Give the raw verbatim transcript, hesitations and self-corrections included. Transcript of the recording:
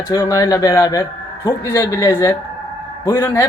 Çocuklarıyla beraber. Çok güzel bir lezzet. Buyurun hep.